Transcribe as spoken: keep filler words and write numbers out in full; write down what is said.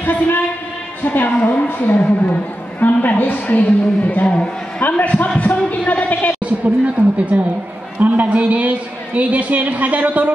হাসিনার সাথে আমরা অংশীদার হব। আমরা দেশকে এগিয়ে নিতে চাই, আমরা সব সংকীর্ণতা থেকে দেশে পরিণত হতে চাই। আমরা যে দেশ, এই দেশের হাজারো তরুণ।